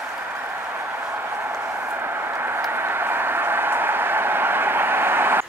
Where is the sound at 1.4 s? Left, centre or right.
Right.